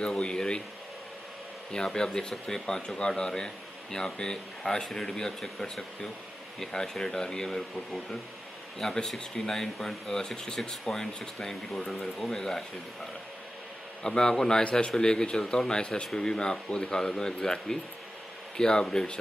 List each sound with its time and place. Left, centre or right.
0.0 s speech: centre
1.7 s speech: centre
14.0 s speech: centre